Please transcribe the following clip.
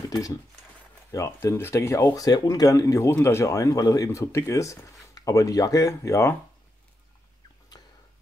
Edition. Ja, den stecke ich auch sehr ungern in die Hosentasche ein, weil er eben so dick ist. Aber in die Jacke, ja.